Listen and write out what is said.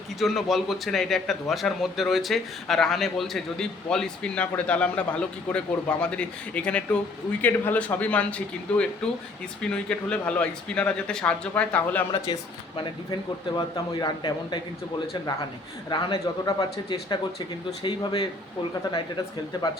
কী জন্য বল করছে না, এটা একটা ধোঁয়াশার মধ্যে রয়েছে। আর রাহানে বলছে যদি বল স্পিন না করে তাহলে আমরা ভালো কী করে করবো, আমাদের এখানে একটু উইকেট ভালো সবই মানছি, কিন্তু একটু স্পিন উইকেট হলে ভালো হয়, স্পিনাররা যাতে সাহায্য পায় তাহলে আমরা চেস মানে ডিফেন্ড করতে পারতাম ওই রানটা, এমনটাই কিন্তু বলেছেন রাহানে। রাহানে যতটা পারছে চেষ্টা করছে, কিন্তু সেইভাবে কলকাতা নাইট রাইডার্স খেলতে পারছে।